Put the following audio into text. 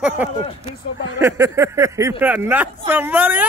He about knocked somebody.